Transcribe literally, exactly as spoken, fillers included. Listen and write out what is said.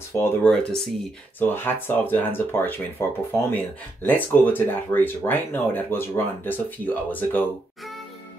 For the world to see. So hats off to Hansle Parchment for performing. Let's go over to that race right now that was run just a few hours ago.